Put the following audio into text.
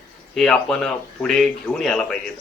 हे आपण पुढे घेऊन यायला पाहिजेत.